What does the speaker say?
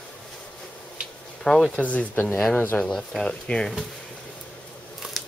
Probably because these bananas are left out here.